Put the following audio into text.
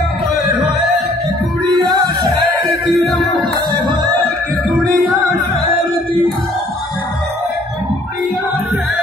होए होए के कुड़ियां शहर दियां, होए होए के कुड़ियां शहर दियां, कुड़ियां।